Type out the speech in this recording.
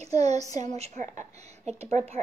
The sandwich part, like the bread part.